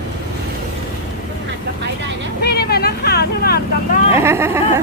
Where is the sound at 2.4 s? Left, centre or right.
Left.